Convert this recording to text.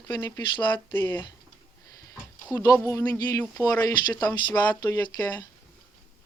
Не пішла, ти худобу в неділю пораєш, чи там свято яке.